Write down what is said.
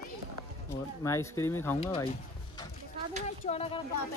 और मैं आइसक्रीम ही खाऊंगा भाई।